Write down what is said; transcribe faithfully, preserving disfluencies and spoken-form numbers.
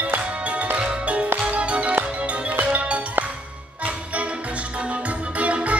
Под гармошку.